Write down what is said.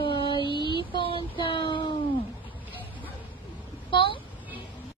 かわいいポンちゃん。ポン。